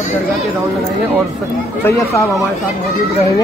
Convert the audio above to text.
दरगाह के राउंड लगाएंगे और सैयद साहब हमारे साथ मौजूद रहेंगे।